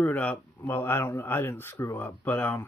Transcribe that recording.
Screwed up. Well, I don't know. I didn't screw up, but